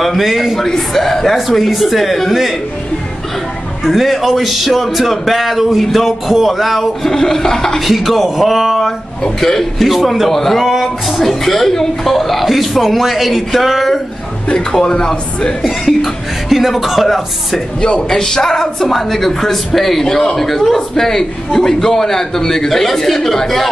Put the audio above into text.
I mean? That's what he said. That's what he said. Lint always show up to a battle. He don't call out. He go hard. Okay. He's from the Bronx. Okay. He don't call out. He's from 183rd. They calling out sick. He never called out sick. Yo, and shout out to my nigga Chris Payne, yo, because Chris Payne, you be going at them niggas. And let's keep it a